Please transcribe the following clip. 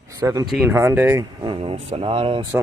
17 Hyundai, I don't know, Sonata, something.